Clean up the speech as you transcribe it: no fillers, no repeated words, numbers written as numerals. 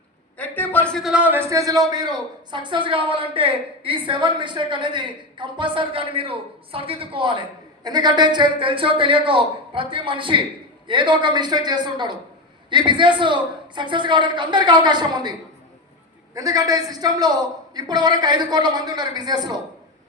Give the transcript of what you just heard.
ఎట్టి పరిస్థితుల్లో వెస్టీజ్లో మీరు సక్సెస్ కావాలంటే ఈ 7 మిస్టేక్ అనేది కంపల్సరీ దాన్ని మీరు సరిదిద్దుకోవాలి. ఎందుకంటే తెలుసో తెలియకో ప్రతి మనిషి ఏదో ఒక మిస్టేక్ చేస్తుంటాడు. ఈ బిజినెస్ సక్సెస్ కావడానికి అందరికీ అవకాశం ఉంది. ఎందుకంటే ఈ సిస్టంలో ఇప్పటి వరకు 5 కోట్ల మంది ఉన్నారు బిజినెస్లో.